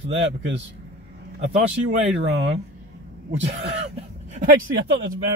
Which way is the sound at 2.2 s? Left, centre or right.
Right.